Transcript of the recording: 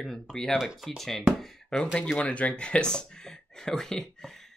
We have a keychain. I don't think you want to drink this.